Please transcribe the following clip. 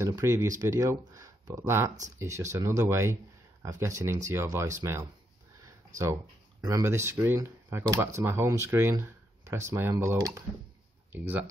In a previous video, but that is just another way of getting into your voicemail. So remember this screen? If I go back to my home screen, press my envelope, exactly.